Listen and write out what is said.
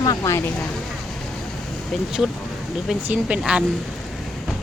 มากมายเลยค่ะ เป็นชุดหรือเป็นชิ้นเป็นอัน